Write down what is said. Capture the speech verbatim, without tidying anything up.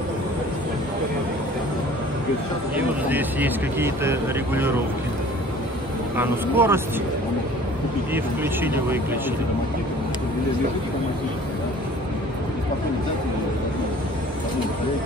И вот здесь есть какие-то регулировки. А ну скорость. И включили, выключили.